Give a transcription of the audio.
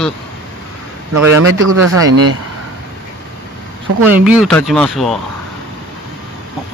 だからやめてくださいね。そこにビル建ちますわ。